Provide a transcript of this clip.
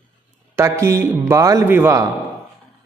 ताकि बाल विवाह।